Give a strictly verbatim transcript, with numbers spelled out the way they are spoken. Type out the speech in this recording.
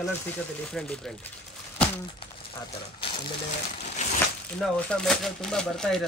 Colour ಸಿಗುತ್ತೆ, different different ಆ ಥರ. ಆಮೇಲೆ ಇನ್ನು ಹೊಸ ಮೆಟೀರಿಯಲ್ ತುಂಬ ಬರ್ತಾ ಇರುತ್ತೆ.